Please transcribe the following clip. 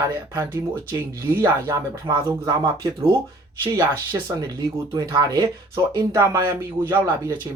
တဲ့ဖန်တီးမှုအကြိမ်400ရမယ်ပထမဆုံးကစားသမားဖြစ်သလို884ကိုသွင်းထားတယ်ဆိုတော့ Inter Miami ကိုရောက်လာပြီးတဲ့ချိန်။